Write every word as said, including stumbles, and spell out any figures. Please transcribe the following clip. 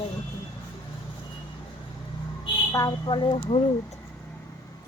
তারপরে হলুদ।